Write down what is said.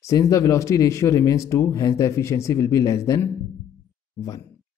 Since the velocity ratio remains 2, hence the efficiency will be less than 1.